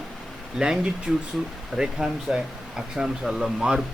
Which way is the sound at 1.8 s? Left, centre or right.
Centre.